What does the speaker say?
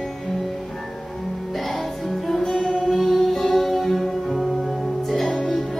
แต่จากตรงนี้ จะมีใคร